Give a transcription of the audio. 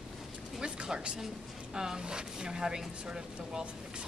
With Clarkson, having sort of the wealth of